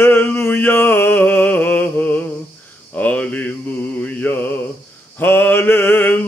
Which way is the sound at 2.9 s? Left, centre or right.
Centre.